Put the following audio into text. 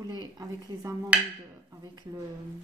Avec les amandes, avec le.